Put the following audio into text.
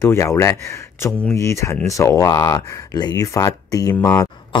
都有咧中醫診所啊、理髮店啊。啊。